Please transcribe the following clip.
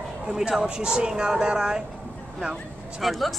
Can we tell if she's seeing out of that eye? No. It's hard. It looks